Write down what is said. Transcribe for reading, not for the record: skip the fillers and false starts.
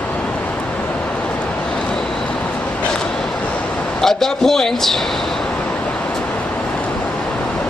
At that point,